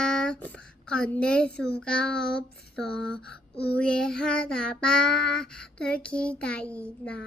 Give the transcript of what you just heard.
건넬 수가 없어. 후회하나 봐. 널 기다리나.